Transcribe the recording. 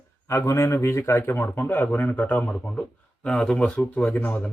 ಆ ಗೊನೆಯನ್ನು ಬೀಜಕ್ಕೆ ಆಯ್ಕೆ ಮಾಡಿಕೊಂಡು ಆ ಗೊನೆಯನ್ನು ಕಟಾವು ಮಾಡಿಕೊಂಡು ತುಂಬ ಸೂಕ್ತವಾಗಿ ನಾವು ಅದನ್ನು.